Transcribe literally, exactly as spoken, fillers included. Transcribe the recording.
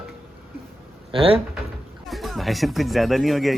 હે? भाईजान, कुछ ज्यादा नहीं हो गया?